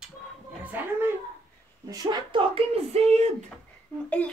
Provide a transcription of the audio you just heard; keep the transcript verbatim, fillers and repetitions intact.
يا زلمة، شو هالتعقيم الزايد؟